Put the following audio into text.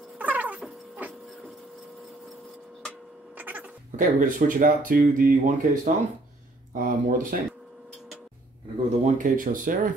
Okay, we're going to switch it out to the 1K stone. More of the same. I'm going to go with the 1K Chosera.